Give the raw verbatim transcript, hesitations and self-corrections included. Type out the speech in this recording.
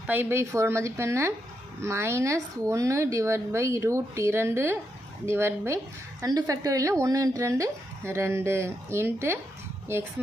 Pi by four மதிப்பு என்ன? Minus ஒன்று divide by root இரண்டு டிவைட் பை ரெண்டு ஃபேக்டோரியல், ஒன்று இன்ட்டு ரெண்டு ரெண்டு, இன்ட்டு எக்ஸ்.